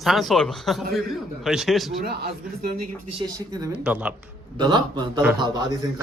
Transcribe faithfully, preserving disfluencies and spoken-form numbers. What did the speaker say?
Sen sor bana. Sofya'yı biliyor musun? Hayır. Buğra azgınlık dönemine girmiş dişi eşek ne demek? Dalap. Dalap mı? Dalap abi. Hadi senin.